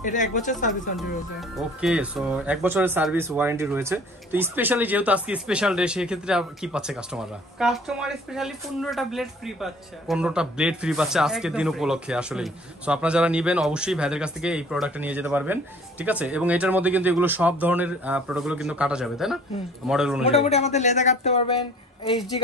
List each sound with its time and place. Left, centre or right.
0.0 s speech: left
1.6 s speech: centre
20.2 s speech: centre